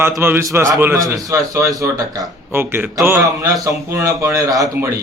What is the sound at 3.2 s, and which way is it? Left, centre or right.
A man's voice, right.